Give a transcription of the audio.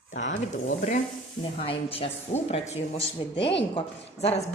Так, добре, не гаємо часу, працюємо швиденько. Зараз.